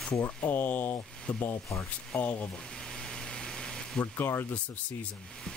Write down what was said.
For all the ballparks, all of them, regardless of season.